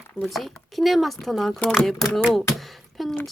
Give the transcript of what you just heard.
뭐지? 키네마스터나 그런 앱으로.